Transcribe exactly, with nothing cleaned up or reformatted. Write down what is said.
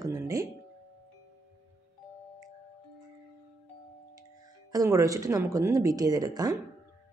ക്കുന്നുണ്ട്. അതും കൂടെ ഒഴിച്ചിട്ട് നമുക്കൊന്ന് ബീറ്റ് ചെയ്തെടുക്കാം.